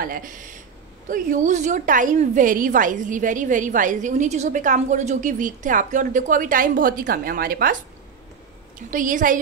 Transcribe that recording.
वाला है। तो use your time very wisely, very very wisely. उन्हीं चीज़ों पे काम करो जो कि वीक थे आपके। और देखो अभी टाइम बहुत ही कम है हमारे पास, तो ये सारी।